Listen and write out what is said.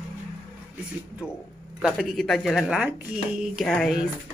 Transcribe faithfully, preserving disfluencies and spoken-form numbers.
Di situ. Bentar lagi kita jalan lagi, guys.